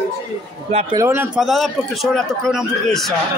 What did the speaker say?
La pelona enfadada porque solo le ha tocado una hamburguesa.